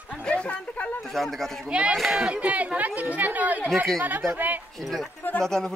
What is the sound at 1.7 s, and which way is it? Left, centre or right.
Speech, centre.